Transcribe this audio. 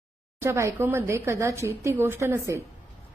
बायकोमध्ये कदाचित ती गोष्ट नसेल.